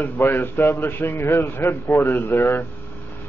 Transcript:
By establishing his headquarters there.